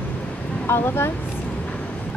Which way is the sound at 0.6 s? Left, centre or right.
Left.